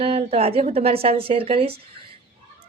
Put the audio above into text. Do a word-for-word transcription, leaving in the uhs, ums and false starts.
તો આજે હું તમારી સાથે શેર કરીશ.